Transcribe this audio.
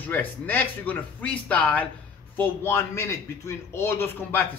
Rest. Next, you're going to freestyle for 1 minute between all those combati.